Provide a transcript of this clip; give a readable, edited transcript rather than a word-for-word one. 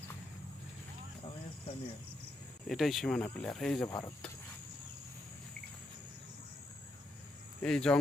এটাই সীমানা পিলার, এই যে ভারত। এই।